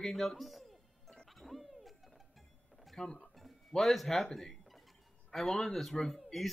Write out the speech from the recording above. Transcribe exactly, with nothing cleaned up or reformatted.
Notes? Come on. What is happening? I wanted this roof easily.